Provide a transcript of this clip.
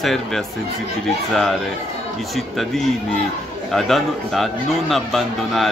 Serve a sensibilizzare i cittadini a non abbandonare.